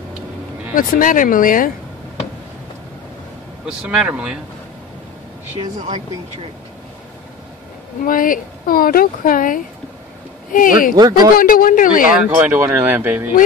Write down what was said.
What's the matter, Malia? What's the matter, Malia? She doesn't like being tricked. Why? Oh, don't cry. Hey, we're going to Wonderland. We are going to Wonderland, baby. We